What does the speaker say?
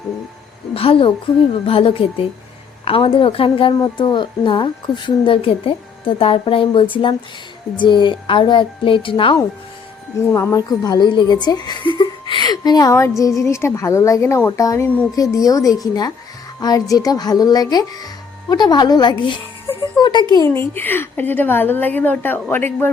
ভালো, খুবই ভালো খেতে, আমাদের ওখানকার মতো না, খুব সুন্দর খেতে। তো তারপরে আমি বলছিলাম যে আরও এক প্লেট নাও, আমার খুব ভালোই লেগেছে। মানে আমার যে জিনিসটা ভালো লাগে না ওটা আমি মুখে দিয়েও দেখি না, আর যেটা ভালো লাগে ওটা ভালো লাগে ওটা খেয়ে নিই, আর যেটা ভালো লাগে না ওটা অনেকবার।